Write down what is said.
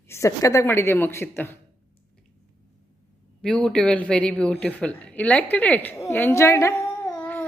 ಸಖತ್ತಾಗಿ ಮಾಡಿದ್ಯಾ Mokshit. Beautiful, very beautiful. You like it? Enjoyed?